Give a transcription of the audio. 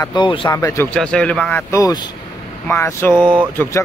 Sampai Jogja 1.500. Masuk Jogja.